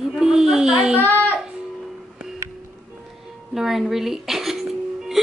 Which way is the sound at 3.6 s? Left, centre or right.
Centre.